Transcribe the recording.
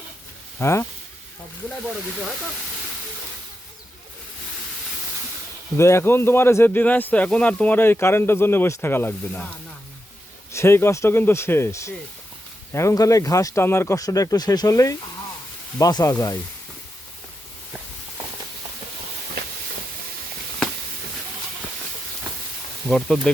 হ্যাঁ, সবগুলাই বড় কিছু হয়তো। তো এখন তোমার যে দিন আসছে, এখন আর তোমার এই কারেন্টের জন্য বসে থাকা লাগবে না, সেই কষ্ট কিন্তু শেষ। এখন খালি ঘাস টানার কষ্টটা একটু শেষ হলেই বাঁচা যায়। গর্ত।